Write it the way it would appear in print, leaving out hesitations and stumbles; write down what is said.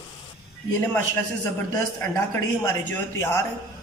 ये ले माशाल्लाह से ज़बरदस्त अंडा कड़ी हमारे जो है तैयार है।